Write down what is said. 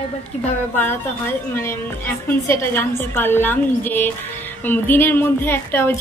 কীভাবে বাড়াতে হয়, মানে এখন সেটা জানতে পারলাম যে দিনের মধ্যে একটা।